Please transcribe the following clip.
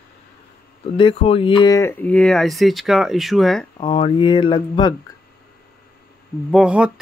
तो देखो ये ICH का इशू है और ये लगभग बहुत।